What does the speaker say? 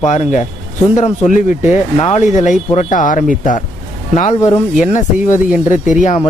பாருங்க. சுந்தரம் சொல்லிவிட்டு நாளிதழை புரட்ட ஆரம்பித்தார். நால்வரும் என்ன செய்வது என்று தெரியாமல்.